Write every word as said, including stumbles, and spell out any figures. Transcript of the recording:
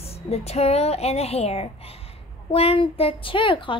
The Turtle and the Hare. When the turtle caught